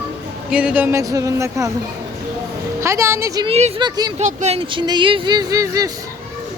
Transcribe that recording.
Geri dönmek zorunda kaldım. Hadi anneciğim, yüz bakayım topların içinde. Yüz yüz yüz yüz.